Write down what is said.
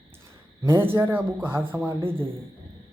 મેં જ્યારે આ બુક હાથમાં લીધી.